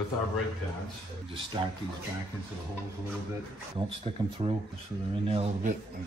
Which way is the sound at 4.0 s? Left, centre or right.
Centre.